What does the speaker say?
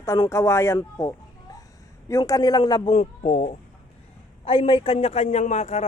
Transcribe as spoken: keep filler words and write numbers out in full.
Anong kawayan po. Yung kanilang labong po ay may kanya-kanyang mga.